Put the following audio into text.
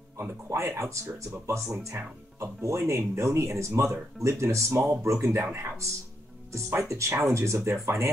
On the quiet outskirts of a bustling town, a boy named Noni and his mother lived in a small, broken-down house. Despite the challenges of their financial